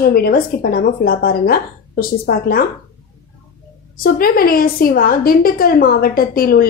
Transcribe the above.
வீடியோவை ஸ்கிப் பண்ணாமல் ஃபுல்லாக பாருங்கள். கொஸ்டின்ஸ் பார்க்கலாம். சுப்பிரமணிய சிவா திண்டுக்கல் மாவட்டத்தில் உள்ள